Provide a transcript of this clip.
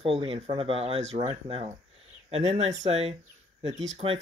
Unfolding in front of our eyes right now. And then they say that these quakes